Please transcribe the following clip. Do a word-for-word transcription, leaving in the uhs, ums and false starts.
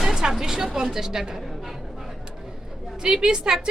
ছাব্বিশশো পঞ্চাশ টাকা। থ্রি পিস থাকছে।